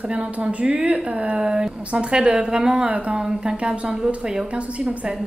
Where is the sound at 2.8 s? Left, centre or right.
Right.